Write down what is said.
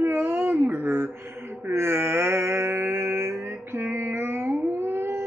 Longer I can go.